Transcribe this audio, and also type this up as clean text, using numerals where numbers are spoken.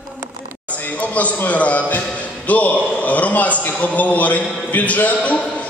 Обласної ради до громадських обговорень бюджету.